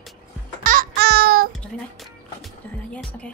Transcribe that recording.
Uh-oh. Yes, okay.